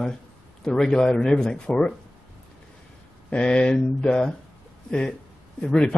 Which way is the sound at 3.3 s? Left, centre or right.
Centre.